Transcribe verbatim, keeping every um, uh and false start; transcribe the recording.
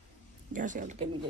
Y'all should look at me.